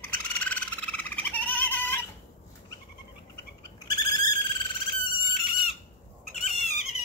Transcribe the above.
(no speech)